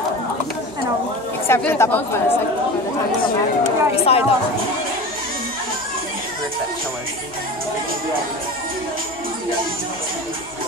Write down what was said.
I know. Except for the beside them. Rip that cello.